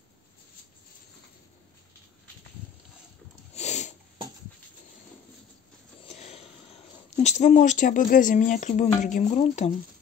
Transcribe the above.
Значит, вы можете АБГ заменять любым другим грунтом.